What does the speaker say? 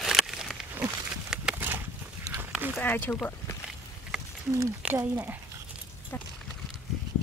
Có ai chưa có? Cây nè.